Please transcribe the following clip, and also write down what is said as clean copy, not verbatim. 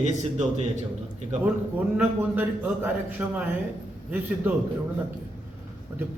हे सिद्ध होतं याच्यावरून एका कोण कोण ना कोणतरी अकार्यक्षम आहे हे सिद्ध होतं, एवढं नक्की आहे. मग ते.